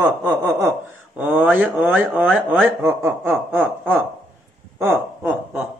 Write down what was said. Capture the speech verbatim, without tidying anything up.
O O O O O O O O O O O O O O.